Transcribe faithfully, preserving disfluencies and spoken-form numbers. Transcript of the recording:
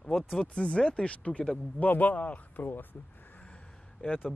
Вот, вот из этой штуки так бабах просто. Это.